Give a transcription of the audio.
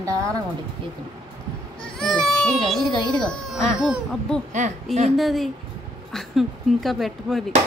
చండాలంగా ఉంటాయి చేతులు. ఇదిగో ఇదిగో ఇదిగో. అబ్బో అబ్బో, ఏందది? ఇంకా పెట్టమని.